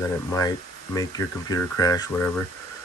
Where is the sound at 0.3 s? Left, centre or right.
Centre.